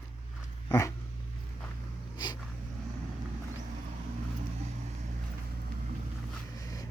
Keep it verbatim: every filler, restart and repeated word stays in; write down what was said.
อ่ะ